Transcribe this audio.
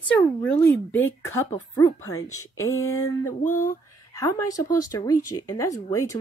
It's a really big cup of fruit punch, and well, how am I supposed to reach it? And that's way too